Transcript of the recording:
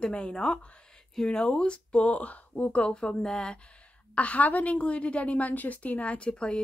They may not. Who knows? But we'll go from there. I haven't included any Manchester United players.